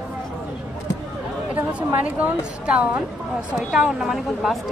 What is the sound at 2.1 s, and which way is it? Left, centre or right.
Speech, centre.